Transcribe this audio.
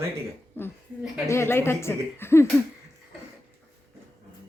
ಲೈಟಿಗೆ. ಏ, ಲೈಟ್ ಹಚ್ಚ.